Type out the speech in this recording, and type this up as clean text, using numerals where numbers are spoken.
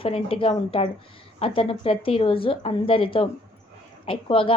డిఫరెంట్గా ఉంటాడు. అతను ప్రతిరోజు అందరితో ఎక్కువగా.